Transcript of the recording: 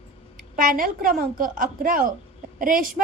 Panel क्रमांक 11 अ रेश्मा.